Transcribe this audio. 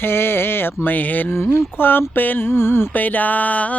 ทบไม่เห็นความเป็นไปได้